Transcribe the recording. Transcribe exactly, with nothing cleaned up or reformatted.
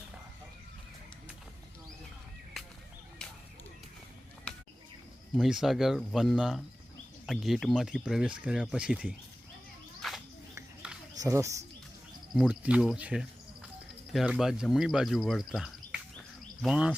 મહીસાગર વનના આ ગેટમાંથી પ્રવેશ કર્યા પછીથી સરસ મૂર્તિઓ છે. ત્યારબાદ જમણી બાજુ વળતા વાંસ.